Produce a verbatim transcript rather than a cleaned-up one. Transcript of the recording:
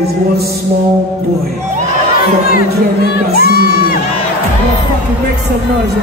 Is one small boy from Ojuelegba. Well, fucking make some noise.